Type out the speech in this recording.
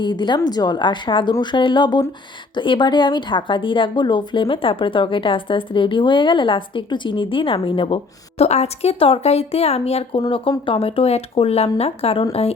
দিয়ে দিলাম জল আর স্বাদ অনুসারে লবণ। তো এবারে আমি ঢাকা দিয়ে রাখবো লো ফ্লেমে। তারপরে তরকারিটা আস্তে আস্তে রেডি হয়ে গেলে লাস্টে একটু চিনি দিয়ে নামিয়ে নেবো। তো আজকে তরকারিতে আমি আর কোনো রকম টমেটো অ্যাড করলাম না, কারণ